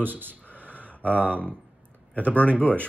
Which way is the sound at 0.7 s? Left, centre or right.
Left.